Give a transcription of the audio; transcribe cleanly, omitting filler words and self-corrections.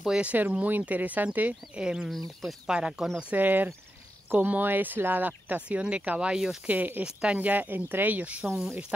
Puede ser muy interesante pues para conocer cómo es la adaptación de caballos que están ya entre ellos, están